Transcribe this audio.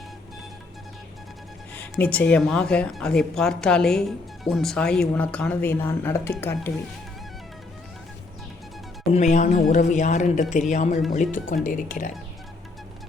நிச்சயமாக அதை பார்த்தாலே உன் சாயி உனக்கானதை நான் நடத்தி காட்டுவேன். உண்மையான உறவு யாரென்று தெரியாமல் முழித்து கொண்டிருக்கிறாய்.